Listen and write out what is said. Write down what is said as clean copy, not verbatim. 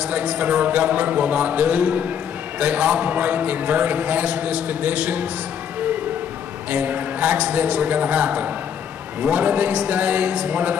States federal government will not do. They operate in very hazardous conditions, and accidents are going to happen. One of these days, one of